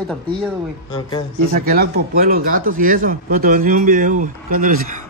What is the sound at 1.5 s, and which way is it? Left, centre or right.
Speech, right.